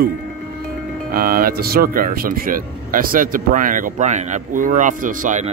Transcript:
At the Circa or some shit. I said to Brian, I go, Brian, we were off to the side, and